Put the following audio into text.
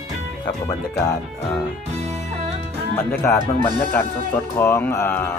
ครับ ก็บรรยากาศเบิ่งบรรยากาศสดๆ ของ